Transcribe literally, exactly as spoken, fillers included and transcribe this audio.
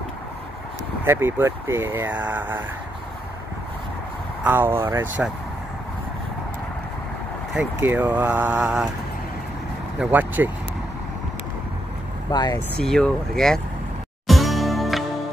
Happy birthday, uh, our grandson. Thank you uh, for watching. Bye. See you again.